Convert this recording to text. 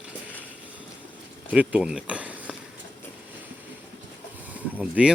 Тритонник. Один.